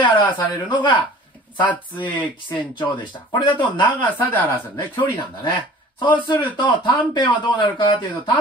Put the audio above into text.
表されるのが撮影基線長でした。これだと長さで表すね。距離なんだね。そうすると短辺はどうなるかというと、短